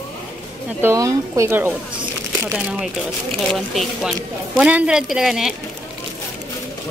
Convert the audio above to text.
Itong Quaker Oats. Ito tayo ng Quaker Oats. Buy one, take one. 100 pila gani?